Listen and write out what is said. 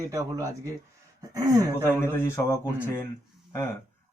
এটা হলো আজকে, কোথায় নেতাজি সভা করছেন, হ্যাঁ।